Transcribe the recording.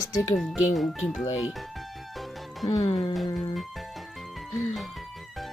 Stick of game we can play.